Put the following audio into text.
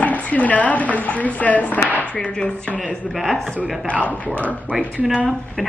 Tuna, because Drew says that Trader Joe's tuna is the best. So we got the albacore white tuna. Been